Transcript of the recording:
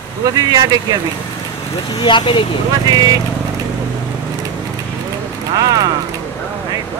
उर्वशी जी यहाँ देखिए अभी। उर्वशी जी यहाँ पे देखिए। उर्वशी, हाँ। नाइस।